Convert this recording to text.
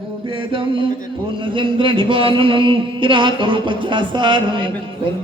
భేదం పూర్ణచంద్ర నివారణం కిరాతరూపచాసారం.